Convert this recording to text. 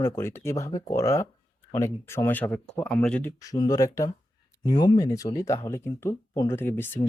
আমরা করি। তো এভাবে করা অনেক সময় সাপেক্ষ। আমরা যদি সুন্দর একটা নিয়ম মেনে চলি তাহলে কিন্তু 15 থেকে 20 সেকেন্ড।